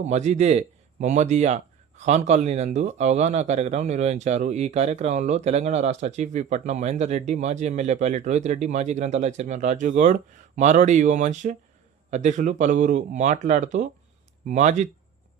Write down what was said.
మజీదే Mohammadiya Khan colony నందు అవగాహన కార్యక్రమం నిర్వహించారు. ఈ కార్యక్రమంలో తెలంగాణ రాష్ట్ర చీఫ్ విప్ పట్నం మహేందర్ రెడ్డి, మాజీ ఎమ్మెల్యే పైలట్ రోహిత్ రెడ్డి, మాజీ గ్రంథాలయ చైర్మన్ రాజు గౌడ్, మార్వాడి యువమంచ్ అధ్యక్షులు పలువురు మాట్లాడుతూ మాజీ.